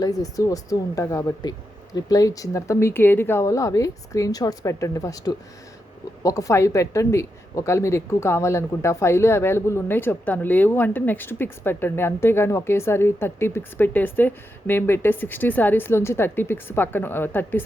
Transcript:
Replies ఇస్తూ వస్తూ ఉంటా కాబట్టి రిప్లై ఇచ్చిన తర్వాత మీకు ఏది కావాలో అవి స్క్రీన్ షాట్స్ పెట్టండి. ఫస్ట్ ఒక 5 పెట్టండి. ఒకవేళ మీరు ఎక్కువ కావాలనుకుంటే ఆ 5లో అవైలబుల్ ఉన్నాయి చెప్తాను, లేవు అంటే నెక్స్ట్ పిక్స్ పెట్టండి. అంతేగాని ఒకేసారి 30 పిక్స్ పెట్టేస్తే నేను పెట్టే 60 శారీస్లోంచి 30 పిక్స్ పక్కన 30.